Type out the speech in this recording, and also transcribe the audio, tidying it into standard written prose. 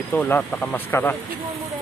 Ito lahat nakamaskara.